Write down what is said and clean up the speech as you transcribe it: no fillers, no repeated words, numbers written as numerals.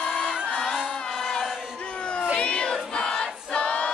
Heals my soul.